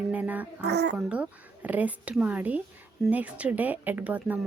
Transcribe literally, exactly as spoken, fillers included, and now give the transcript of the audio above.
ಎಣ್ಣೆನ ಹಾಕ್ಕೊಂಡು ರೆಸ್ಟ್ ಮಾಡಿ next day head ಬಾತ್ನ.